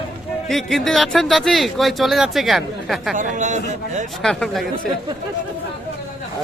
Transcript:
কি কিনতে যাচ্ছেন চাচি? কই চলে যাচ্ছে কেন? খারাপ লাগছে।